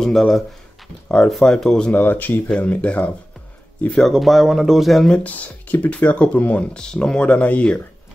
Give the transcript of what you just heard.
$1,000 or $5,000 cheap helmet they have. If you go buy one of those helmets, keep it for a couple months, no more than a year.